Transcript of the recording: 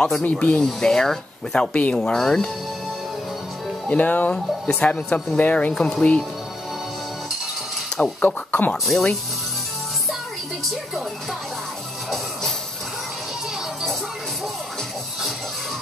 Bother me being there without being learned. You know, just having something there incomplete. Oh, go, come on, really? Sorry, but you're going bye-bye.